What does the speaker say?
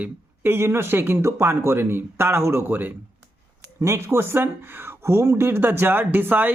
এই জন্য সে কিন্তু পান করেনি তাড়াহুড়ো করে। Next question, whom did the Tsar decide?